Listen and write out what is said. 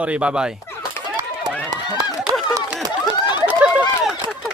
Sorry, bye-bye.